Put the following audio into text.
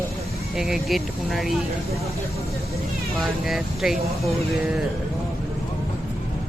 எங்கள் கேட்டுக்கு முன்னாடி பாருங்க, ட்ரெயின் போகுது.